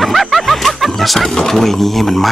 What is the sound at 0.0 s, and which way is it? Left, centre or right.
Music, centre.